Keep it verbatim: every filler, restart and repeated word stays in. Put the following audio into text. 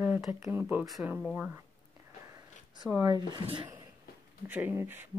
Taking the books anymore. So I changed.